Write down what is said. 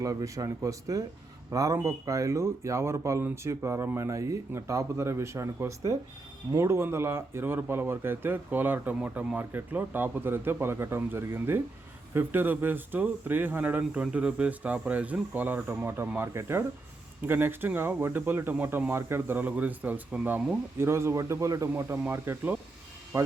విషయానికి వస్తే ప్రారంభ కాయలు 50 రూపాయల నుంచి ప్రారంభమైనాయి. ఇంకా టాప్ ధర విషయానికి వస్తే 320 రూపాయల వరకు అయితే కోలార్ టమోటా మార్కెట్లో టాప్ ధర అయితే పలకటం జరిగింది. ₹50 to ₹320 top price in Kolar tomato marketed. ఇంకా నెక్స్ట్ ఇంకా వడ్డిపల్లి టమోటా మార్కెట్ ధరల గురించి తెలుసుకుందాము. ఈరోజు వడ్డిపల్లి టమోటా మార్కెట్లో.